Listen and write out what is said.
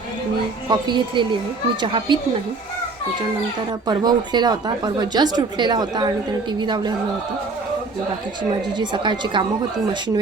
मी coffee घेतलेली आहे, मी चहा पित नाही. त्याच्यानंतर पर्व उठलेला होता, पर्व जस्ट उठलेला होता आणि त्याने TV लावलेलं होतं. आणि बाकीची माझी जी सकाळची कामं होती, मशीन.